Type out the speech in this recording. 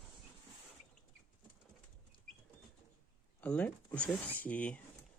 Але вже всі.